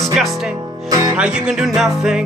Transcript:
Disgusting how you can do nothing.